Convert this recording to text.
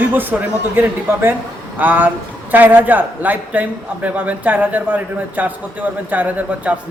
2 বছরের মতো গ্যারেন্টি পাবেন। আর 4000 লাইফ টাইম আপনি পাবেন, 4000 বার এটার মধ্যে চার্জ করতে পারবেন, 4000 বার চার্জ।